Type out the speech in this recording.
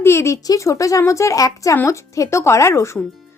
দিয়ে দিচ্ছি ছোট চামচের 1 চামচ থেতো করা রসুন।